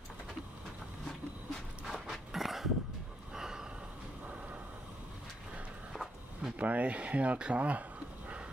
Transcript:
Wobei, ja klar.